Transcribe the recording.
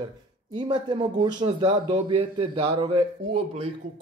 Imate mogućnost da dobijete darove u obliku.